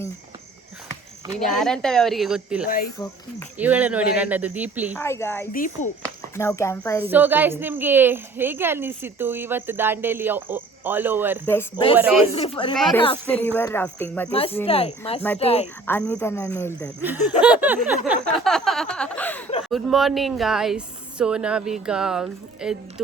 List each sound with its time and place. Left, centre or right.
1.5 s a woman's voice: centre
2.6 s speech: left
3.6 s a woman's voice: centre
4.9 s speech: centre
5.5 s speech: left
6.3 s speech: centre
7.0 s a woman's voice: centre
11.4 s a woman's voice: centre
12.3 s speech: centre
12.7 s a woman's voice: centre
15.9 s a woman's voice: centre
17.4 s a woman's voice: centre